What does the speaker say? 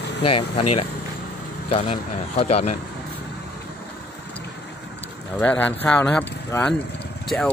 นี่คันนี้แหละ จอดนั่นเข้าจอดนั่น เดี๋ยวแวะทานข้าวนะครับ ร้านแจ่ว